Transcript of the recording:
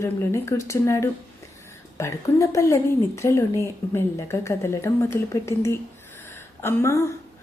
దూరంలోనే కూర్చున్నాడు. పడుకున్న పల్లవి నిద్రలోనే మెల్లగా కదలడం మొదలుపెట్టింది. అమ్మా!